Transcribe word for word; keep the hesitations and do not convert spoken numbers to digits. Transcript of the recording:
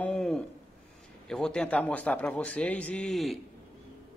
Eu vou tentar mostrar para vocês e...